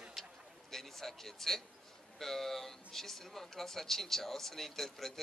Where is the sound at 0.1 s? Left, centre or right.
Centre.